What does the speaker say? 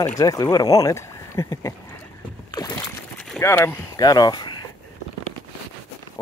Not exactly what I wanted. Got him. Got off.